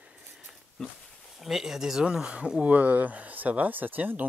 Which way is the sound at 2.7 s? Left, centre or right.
Right.